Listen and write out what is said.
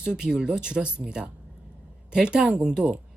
비율로 줄었습니다. 델타항공도